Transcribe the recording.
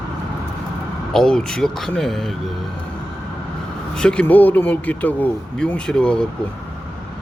어우, 쥐가 크네 이거. 새끼 뭐 얻어먹을 게 있다고 미용실에 와갖고.